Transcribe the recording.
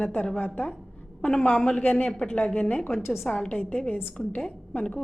తర్వాత మనం మామూలుగానే ఎప్పటిలాగానే కొంచెం సాల్ట్ అయితే వేసుకుంటే మనకు.